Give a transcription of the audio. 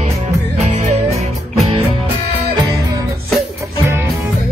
(no speech)